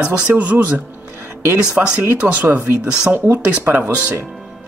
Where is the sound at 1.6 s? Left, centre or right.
Centre.